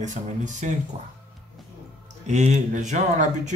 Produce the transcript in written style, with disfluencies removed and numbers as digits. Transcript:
Ça m'a une scène, quoi. Et les gens ont l'habitude.